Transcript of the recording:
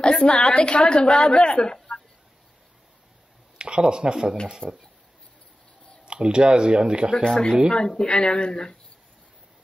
اسمع، أعطيك حكم رابع. خلاص نفذ نفذ. الجازي عندك أحكام لي؟ أنا منه.